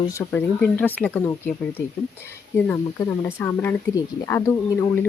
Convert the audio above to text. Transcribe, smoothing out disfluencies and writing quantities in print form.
ചോദിച്ചപ്പോഴത്തേക്കും പിൻട്രസ്റ്റിലൊക്കെ നോക്കിയപ്പോഴത്തേക്കും ഇത് നമുക്ക് നമ്മുടെ സാമ്പ്രാണിത്തിരിയൊക്കെ ഇല്ലേ, അതും ഇങ്ങനെ ഉള്ളിൽ.